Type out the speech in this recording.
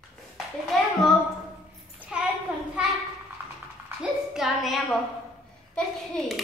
This ammo can protect this gun ammo. Let's see.